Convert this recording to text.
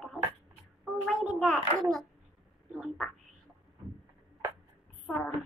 Guys. Oh, why you did that? Give me. Ayan po. So,